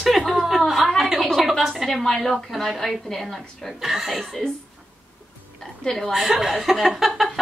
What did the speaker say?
Oh, I had a picture of Busted in my locker and I'd open it and like stroke their faces. I don't know why I thought that was gonna